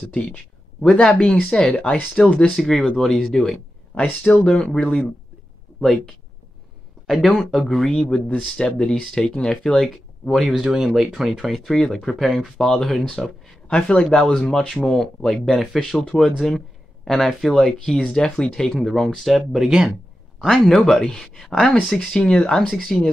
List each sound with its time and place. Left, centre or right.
0.7 s speech: centre
9.8 s speech: centre
10.5 s speech: centre
13.7 s speech: centre
20.3 s speech: centre